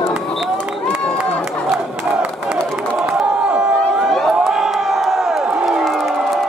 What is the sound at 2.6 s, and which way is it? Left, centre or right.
Run, centre.